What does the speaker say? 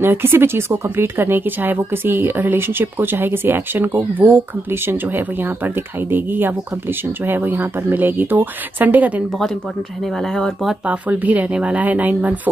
किसी भी चीज़ को कंप्लीट करने की, चाहे वो किसी रिलेशनशिप को, चाहे किसी एक्शन को, वो कंप्लीशन जो है वो यहाँ पर दिखाई देगी या वो कंप्लीशन जो है वो यहाँ पर मिलेगी। तो संडे का दिन बहुत इंपॉर्टेंट रहने वाला है और बहुत पावरफुल भी रहने वाला है। 914।